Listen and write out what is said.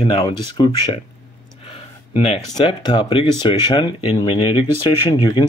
In our description. Next step, tap registration. In mini registration, you can